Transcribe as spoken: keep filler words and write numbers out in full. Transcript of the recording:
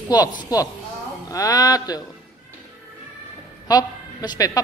Squat, squat. Aty. Hop, më shpejt, pa.